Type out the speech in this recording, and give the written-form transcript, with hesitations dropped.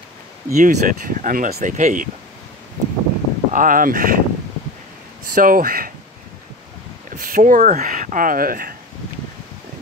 use it unless they pay you. So for